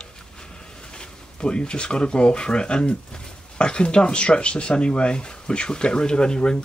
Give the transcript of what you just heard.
But you've just got to go for it. And I can damp stretch this anyway, which would get rid of any wrinkles.